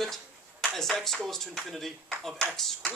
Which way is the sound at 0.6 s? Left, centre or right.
Centre.